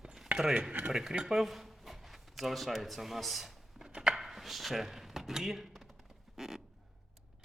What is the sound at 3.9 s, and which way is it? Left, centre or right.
Chopping, centre.